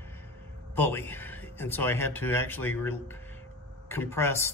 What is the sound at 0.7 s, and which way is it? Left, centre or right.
Speech, centre.